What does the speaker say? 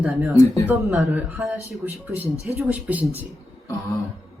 네. 어떤 말을 하시고 싶으신지, 해주고 싶으신지. 아.